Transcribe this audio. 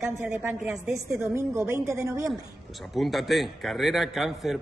Cáncer de páncreas de este domingo 20 de noviembre. Pues apúntate, Carrera Cáncer.